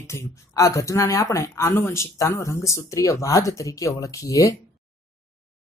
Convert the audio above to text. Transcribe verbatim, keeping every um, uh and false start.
થયું. આ ઘટનાને આપણે આનુવંશિકતાનો રંગસૂત્રીય વાદ તરીકે ઓળખીએ.